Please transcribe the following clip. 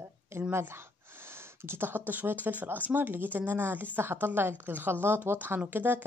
الملح. جيت أحط شوية فلفل اسمر، لقيت ان أنا لسه هطلع الخلاط واطحن وكده.